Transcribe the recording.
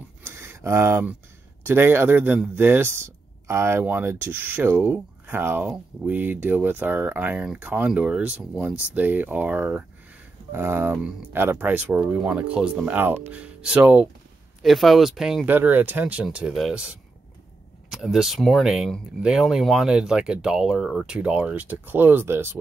Today, other than this, I wanted to show how we deal with our iron condors once they are at a price where we want to close them out. So if I was paying better attention to this, this morning, they only wanted like $1 or $2 to close this.